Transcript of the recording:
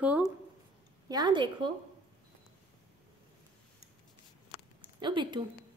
यहाँ देखो ओ बेटू।